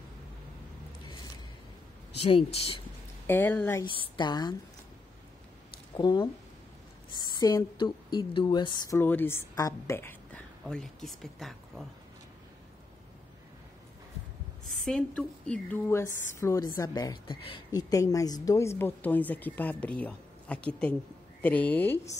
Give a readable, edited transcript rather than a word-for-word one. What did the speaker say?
Gente, ela está com 102 flores abertas. Olha que espetáculo, ó. 102 flores abertas. E tem mais dois botões aqui para abrir, ó. Aqui tem 3.